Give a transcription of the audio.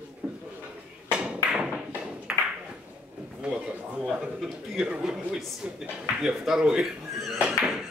Вот он, вот. Первый мой сегодня. Не, второй.